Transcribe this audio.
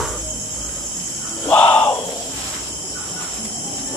Wow.